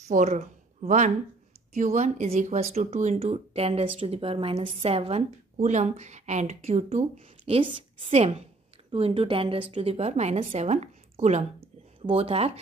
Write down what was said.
For 1, Q1 is equals to 2 into 10 raised to the power minus 7 coulomb and Q2 is same, 2 into 10 raised to the power minus 7 coulomb. Both are